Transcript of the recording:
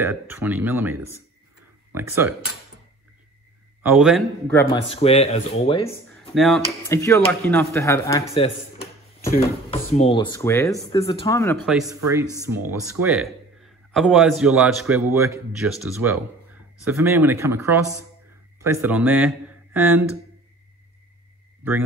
At 20 millimeters, like so. I will then grab my square as always. Now, if you're lucky enough to have access to smaller squares, there's a time and a place for a smaller square. Otherwise, your large square will work just as well. So for me, I'm going to come across, place that on there, and bring